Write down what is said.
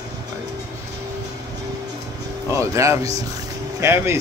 Oh, Dabby's. Cabby's.